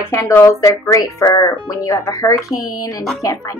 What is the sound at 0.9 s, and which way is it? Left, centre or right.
A child's voice, left.